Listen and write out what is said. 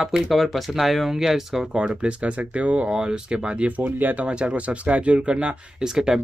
आपको ये कवर पसंद आए होंगे, आप इस कवर को ऑर्डर प्लेस कर सकते हो। और उसके बाद ये फ़ोन लिया तो हमारे चैनल को सब्सक्राइब जरूर करना। इसके।